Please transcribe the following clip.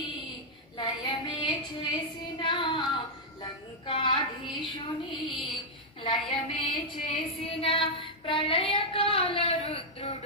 లయమే చేసిన, లంకాధీశుని లయమే చేసిన ప్రళయకాల రుద్రుడు.